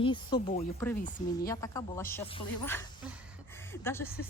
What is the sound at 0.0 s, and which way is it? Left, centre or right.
A woman's voice, centre.